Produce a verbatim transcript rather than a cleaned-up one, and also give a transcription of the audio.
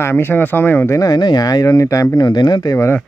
हामीसँग समय हुँदैन होइन, यहाँ आइरहने टाइम पनि हुँदैन, त्यही भएर।